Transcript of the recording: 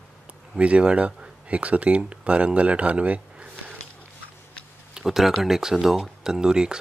Vijayawada 103, Warangal 98, Uttarakhand 102, tandoori.